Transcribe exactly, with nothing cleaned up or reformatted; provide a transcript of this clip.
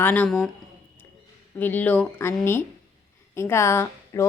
బాణము, విల్లు అన్నీ. ఇంకా.